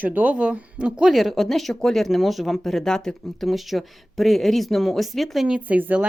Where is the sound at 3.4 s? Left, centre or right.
Centre.